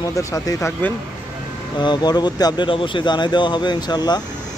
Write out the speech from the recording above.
আমাদের সাথেই থাকবেন। পরবর্তী আপডেট অবশ্যই জানাই দেওয়া হবে ইনশাল্লাহ।